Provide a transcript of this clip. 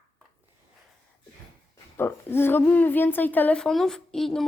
Zrobimy więcej telefonów i no.